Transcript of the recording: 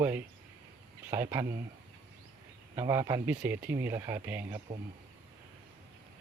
วย สายพันธุ์ น้ำว้าพันธุ์พิเศษที่มีราคาแพงครับผม